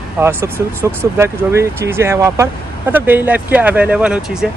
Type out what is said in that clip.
सुख सुविधा की जो भी चीज़ें हैं वहाँ पर, मतलब डेली लाइफ की अवेलेबल हो चीज़ें।